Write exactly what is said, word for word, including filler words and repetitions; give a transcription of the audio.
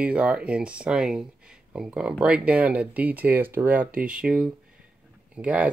These are insane. I'm gonna break down the details throughout this shoe. And guys,